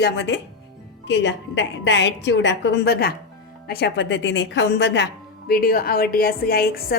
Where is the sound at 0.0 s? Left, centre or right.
Left.